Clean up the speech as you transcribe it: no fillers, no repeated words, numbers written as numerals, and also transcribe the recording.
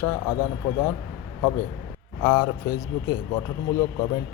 আদান প্রদান হবে। আর ফেসবুকে গঠনমূলক কমেন্ট।